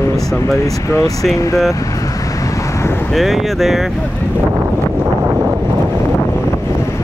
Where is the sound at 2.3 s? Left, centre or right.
Left.